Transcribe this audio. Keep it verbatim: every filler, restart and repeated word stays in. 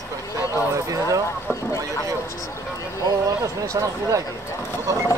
Το επίθετο. Ο αυτός που είναι σαν ένα φλουδάκι.